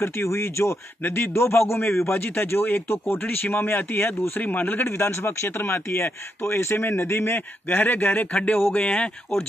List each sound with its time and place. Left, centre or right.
0.0 s speech: left; by 9.1 s centre